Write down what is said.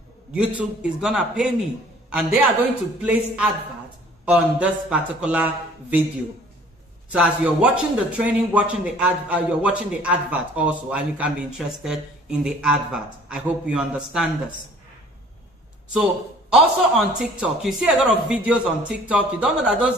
YouTube is gonna pay me, and they are going to place advert on this particular video. So as you're watching the training, watching the ad, you're watching the advert also, and you can be interested in the advert. I hope you understand this. So also on TikTok, you see a lot of videos on TikTok. You don't know that those